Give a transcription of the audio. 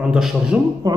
عندها الشرجم.